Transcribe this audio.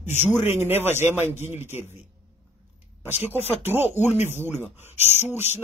Zo regninay fa zay mangigny Luc Hervé, parce que koa fa trop olo mivolagna source.